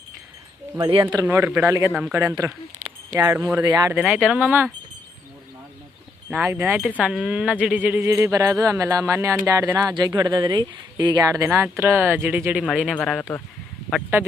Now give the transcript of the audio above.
ಮಳಿ ಅಂತ ನೋಡ್ರಿ ಬಿಡಲ್ಗೆ ನಮ್ಮ ಕಡೆ ಅಂತ. 2-3 2 ದಿನ ಐತೇನೋ ಮಾಮ, 4 ದಿನ ಐತ್ರಿ. ಸಣ್ಣ ಜಿಡಿ ಜಿಡಿ ಜಿಡಿ ಬರೋದು. ಆಮೇಲೆ ಮೊನ್ನೆ ಒಂದು 2 ದಿನ ಜಗ್ಗಿ ಹೊಡೆದದ್ರಿ. ಈಗ 2 ದಿನ ಹತ್ರ ಜಿಡಿ ಜಿಡಿ ಮಳಿನೇ ಬರಾಕತ್ತದ ಒಟ್ಟ.